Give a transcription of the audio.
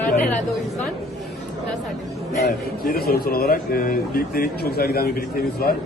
Herhalde o yüzden. Biraz terledim. Evet. Şeyi de sorum son olarak, birliktelik çok güzel giden bir birlikteliğiniz var.